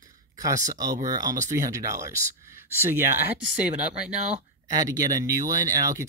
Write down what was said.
Costs over almost $300. So yeah, I had to save it up right now. I had to get a new one, and I'll get